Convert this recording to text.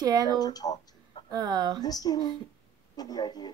Channel. Talk to. This gave me the idea.